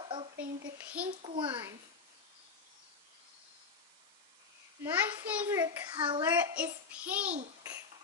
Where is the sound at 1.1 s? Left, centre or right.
Right.